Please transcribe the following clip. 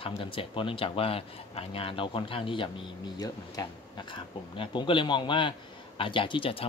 ทำกันเสร็จเพราะเนื่องจากว่างานเราค่อนข้างที่จะมีเยอะเหมือนกันนะครับผมนะผมก็เลยมองว่าอยากที่จะทำ